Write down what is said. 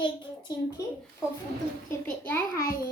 Çünkü pofuduk köpekler her